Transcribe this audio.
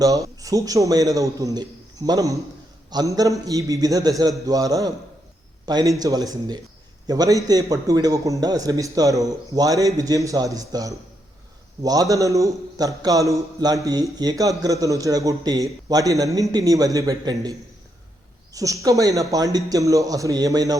సూక్ష్మమైనదవుతుంది. మనం అందరం ఈ వివిధ దశల ద్వారా పయనించవలసిందే. ఎవరైతే పట్టు విడవకుండా శ్రమిస్తారో వారే విజయం సాధిస్తారు. వాదనలు, తర్కాలు లాంటి ఏకాగ్రతను చెడగొట్టే వాటినన్నింటినీ వదిలిపెట్టండి. శుష్కమైన పాండిత్యంలో అసలు ఏమైనా